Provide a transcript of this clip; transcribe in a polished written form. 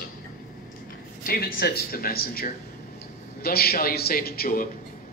David said to the messenger, "Thus shall you say to Joab,